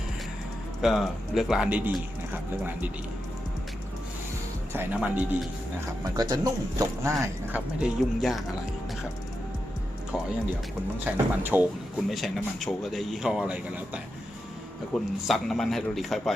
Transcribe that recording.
ก็เลือกร้านดีๆนะครับ เลือกร้านดีๆ ใช้น้ำมันดีๆนะครับ มันก็จะนุ่มจบง่ายนะครับ ไม่ได้ยุ่งยากอะไรนะครับ ขออย่างเดียวคุณต้องใช้น้ำมันโช้คคุณไม่ใช้น้ำมันโช้คก็ได้ยี่ห้ออะไรก็แล้วแต่ ถ้าคุณซัดน้ำมันไฮดรอลิกเข้าไป